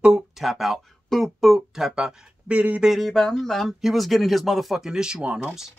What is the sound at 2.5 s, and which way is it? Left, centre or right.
Speech, right.